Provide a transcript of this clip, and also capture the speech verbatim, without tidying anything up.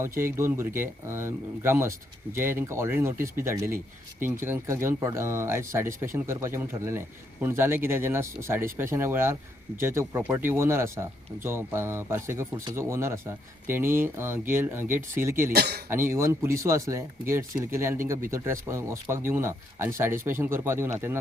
गांवचे एक दोन भुरगे अ, ग्रामस्थ जे तांकां ऑलरेडी नोटीस बी धाडलेली, तेंचे तांकां घेवन प्रोड आयज सायड इन्स्पेक्शन करपाचें म्हूण ठरलेलें. पूण जालें कितें, जेन्ना सायड इन्स्पेक्शना वेळार जे तो प्रॉपर्टी ओनर आसा, जो पार्सेकर फुड्साचो ओनर आसा, तेणी गेल गेट सील केली आनी इवन पुलिसूय आसले, गेट सील केली आनी तांकां भितर ट्रेस वचपाक दिवंक ना आनी सायड इन्स्पेक्शन करपाक दिवंक ना तेन्ना.